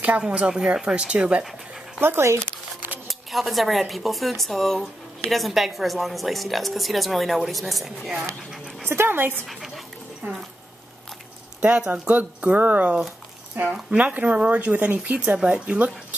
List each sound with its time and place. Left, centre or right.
0.2 s speech: centre
2.0 s a sound: right
3.1 s a woman's voice: centre
8.8 s speech: right
12.1 s speech: right
13.7 s speech: centre